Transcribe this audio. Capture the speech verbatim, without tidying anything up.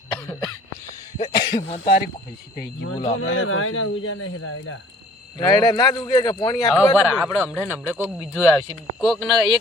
મને તારી ખુશી થઈ ગઈ, બોલો આપણે. રાયડા ઉજા નહીં રાયડા. રાયડા ના જ ઉગે કે પાણી આટલું હવે ઊભા રહો, આપણે હમણાં ને હમણાં કોક બીજું આવશે, કોક ના એક.